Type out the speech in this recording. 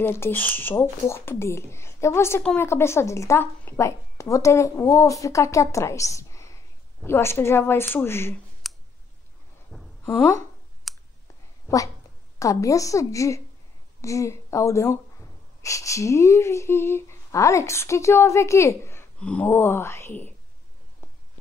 Deletei só o corpo dele. Eu vou ser com a minha cabeça dele, tá? Vai, vou ficar aqui atrás. Eu acho que ele já vai surgir. Hã? Ué, cabeça de aldeão. Steve. Alex, o que que houve aqui? Morre.